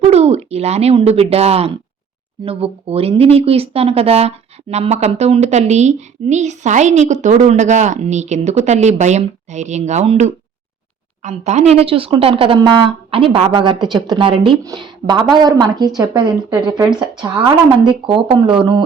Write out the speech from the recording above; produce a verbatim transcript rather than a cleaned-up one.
ఎప్పుడు ఇలానే ఉండు బిడ్డా. నువ్వు కోరింది నీకు ఇస్తాను కదా, నమ్మకంతో ఉండు తల్లి. నీ సాయి నీకు తోడు ఉండగా నీకెందుకు తల్లి భయం? ధైర్యంగా ఉండు, అంతా నేనే చూసుకుంటాను కదమ్మా అని బాబాగారితో చెప్తున్నారండి. బాబాగారు మనకి చెప్పేది ఏంటంటే ఫ్రెండ్స్, చాలామంది కోపంలోనూ.